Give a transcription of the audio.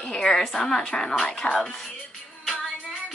Hair, so I'm not trying to like have.